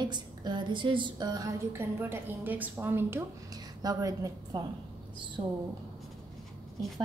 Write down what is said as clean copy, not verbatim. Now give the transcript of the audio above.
This is how you convert an index form into logarithmic form. So if